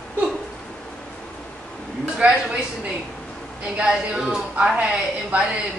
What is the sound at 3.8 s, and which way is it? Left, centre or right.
Speech, centre.